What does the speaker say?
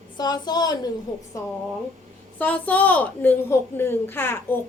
ซอโซ่162ซอโซ่161ค่ะ อก